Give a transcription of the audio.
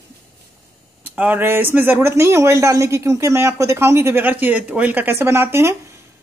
और इसमें ज़रूरत नहीं है ऑयल डालने की, क्योंकि मैं आपको दिखाऊंगी कि बगैर ऑयल का कैसे बनाते हैं।